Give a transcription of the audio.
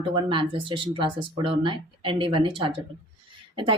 To one manifestation classes కూడా ఉన్నాయి. And ఇవన్నీ చార్జబుల్. అండ్.